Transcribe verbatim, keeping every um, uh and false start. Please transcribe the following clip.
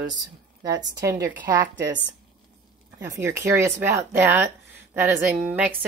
That's tender cactus. If you're curious about that, that is a Mexican.